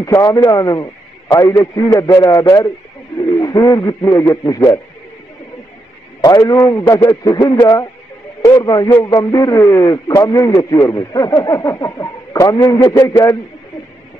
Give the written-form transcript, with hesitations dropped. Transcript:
Kamil Ağa'nın ailesiyle beraber sığır gütmeye gitmişler. Ayluğun taşa çıkınca oradan yoldan bir kamyon geçiyormuş. Kamyon geçerken